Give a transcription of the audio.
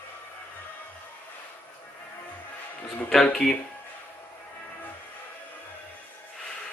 Z butelki.